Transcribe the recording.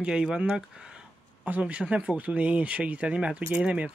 Gondjai vannak, azon viszont nem fogok tudni én segíteni, mert ugye én nem értek.